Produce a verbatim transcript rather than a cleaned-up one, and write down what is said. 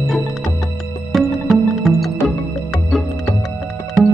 (no speech)